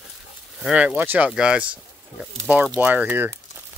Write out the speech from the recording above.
All right, watch out, guys. Got barbed wire here.